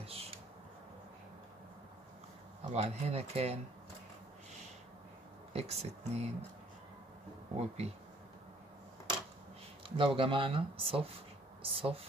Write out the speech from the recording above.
طبعا هنا كان X 2 و P. لو جمعنا 0 0.